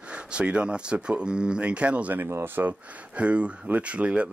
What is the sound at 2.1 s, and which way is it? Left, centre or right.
Speech, right.